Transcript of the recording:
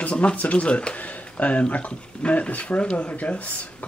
Doesn't matter, does it? I could make this forever, I guess.